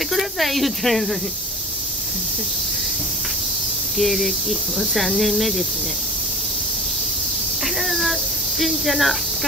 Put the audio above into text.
てください言うたんやのに。芸歴もう3年目ですね。花園神社の。